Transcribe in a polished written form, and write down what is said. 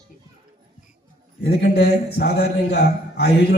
ఎందుకంటే సాధారణంగా ఆ ఏజ్లో.